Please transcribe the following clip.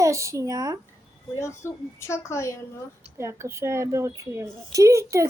Ya? Burası uçak alanı. Bir dakika, şuraya bir oturayım. Siz de.